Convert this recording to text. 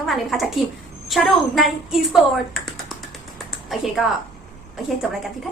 มากๆเลยนะคะจากทีม Shadow 9 Esport โอเคก็ โอเค จบรายการเพียงเท่า